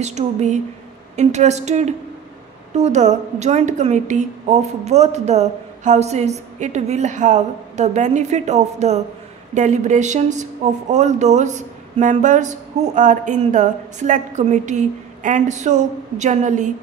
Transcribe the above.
Is to be entrusted to the joint committee of both the houses. It will have the benefit of the deliberations of all those members who are in the select committee and so generally.